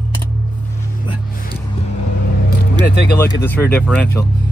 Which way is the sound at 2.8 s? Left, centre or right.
Left.